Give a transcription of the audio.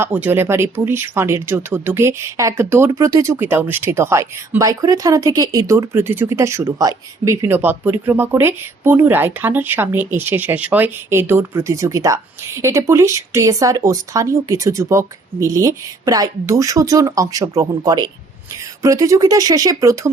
ও Jolaibari police ফাঁড়ির যৌথ উদ্যোগে এক দৌড় প্রতিযোগিতা অনুষ্ঠিত হয়। বাইখোড়া থানা থেকে এই দৌড় প্রতিযোগিতা শুরু হয়। বিভিন্ন পথ পরিক্রমা করে পুনরায় থানার সামনে এসে শেষ হয় এই দৌড় প্রতিযোগিতা। এতে পুলিশ, টিএসআর ও স্থানীয় কিছু যুবক মিলিয়ে প্রায় 200 জন অংশগ্রহণ করে। প্রতিযোগিতা শেষে প্রথম